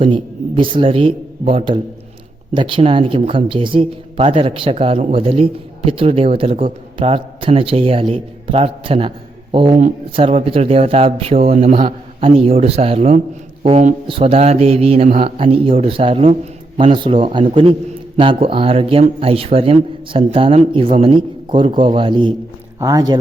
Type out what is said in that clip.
Bisleri bottle దక్షిణానికి ముఖం చేసి పాదరక్షకాలు వదిలి పితృదేవతలకు ప్రార్థన చేయాలి. ప్రార్థన ఓం సర్వపితృదేవతాభ్యో నమః అని 7 సార్లు, ఓం స్వధాదేవి నమః అని 7 సార్లు మనసులో అనుకుని నాకు ఆరోగ్యం, ఐశ్వర్యం, సంతానం ఇవ్వమని కోరుకోవాలి. ఆ జల.